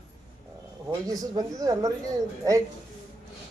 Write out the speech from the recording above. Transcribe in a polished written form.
ಹೋಳಿಗೆ ಬಂದಿದ್ದು ಎಲ್ಲರಿಗೆ. ಏಯ್.